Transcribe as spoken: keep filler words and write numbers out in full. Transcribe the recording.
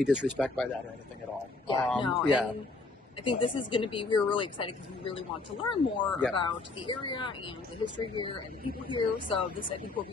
Disrespect by that or anything at all. Um, Yeah, no, yeah. And I think this is gonna be, we were really excited because we really want to learn more Yeah. about the area and the history here and the people here. So this, I think, will be